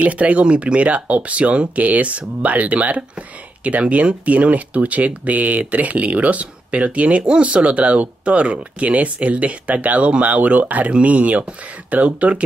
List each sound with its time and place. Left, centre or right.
0.0 s speech: right